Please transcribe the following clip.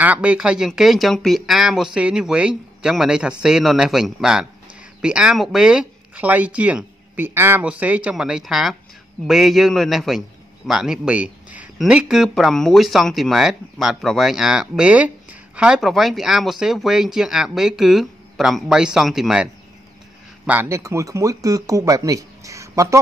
AB ខ្លីជាងគេអញ្ចឹងពី A មក C នេះវែងអញ្ចឹងមានន័យថា C នៅនេះវិញបាទពី A មក B ខ្លីជាងពី A មក C អញ្ចឹងមានន័យថា B យើងនៅនេះវិញបាទនេះ B នេះគឺ6សង់ទីម៉ែត្របាទប្រវែង AB ហើយប្រវែងពី A មក C វែងជាង AB គឺ8សង់ទីម៉ែត្របាទនេះក្មួយក្មួយគឺគូបែបនេះបន្ទាប់។